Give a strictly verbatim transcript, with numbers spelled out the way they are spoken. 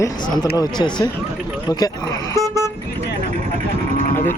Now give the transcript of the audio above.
సంతలో వచ్చేసి. ఓకే, అది.